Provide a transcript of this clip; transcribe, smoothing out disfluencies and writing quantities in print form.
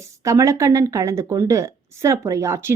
கமலக்கண்ணன் கலந்து கொண்டு சிறப்புரையாற்றினார்.